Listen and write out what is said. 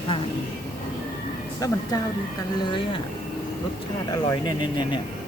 แล้วมันเจ้าเดียวกันเลยอ่ะ รสชาติอร่อยเนี่ยเนี่ยเนี่ยเนี่ย